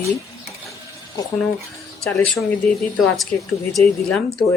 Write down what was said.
কখনো চালের সঙ্গে দিয়ে দিই, তো আজকে একটু ভেজেই দিলাম। তো।